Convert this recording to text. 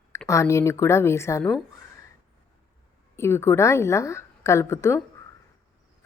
Onion కూడా వేసాను. ఇవి కూడా ఇలా కలుపుతూ.